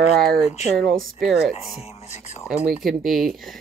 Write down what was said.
Are our eternal spirits, and we can be